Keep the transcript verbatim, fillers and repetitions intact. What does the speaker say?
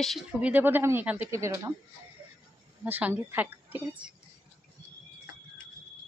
বেশি সুবিধে বলে আমি এখান থেকে বেরোলাম। আমার সঙ্গে থাক, ঠিক আছে।